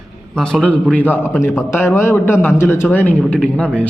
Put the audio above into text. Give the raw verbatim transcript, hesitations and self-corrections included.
நான் சொல்கிறது புரியுதா? அப்போ நீங்கள் பத்தாயிரம் ரூபாயை விட்டு அந்த அஞ்சு லட்ச ரூபாயை நீங்கள் விட்டுட்டீங்கன்னா வேஸ்ட்.